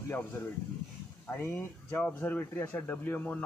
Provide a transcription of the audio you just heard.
आपली ऑब्झर्वेटरी. आणि ज्या ऑब्झर्वेटरी अशा WMO.